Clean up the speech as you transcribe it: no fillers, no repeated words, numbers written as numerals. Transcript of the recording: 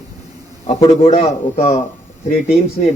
అప్పుడు కూడా ఒక 3 టీమ్స్ని.